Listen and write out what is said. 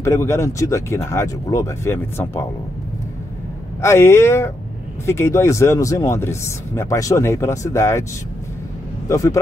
Emprego garantido aqui na Rádio Globo FM de São Paulo. Aí fiquei 2 anos em Londres, me apaixonei pela cidade. Então fui para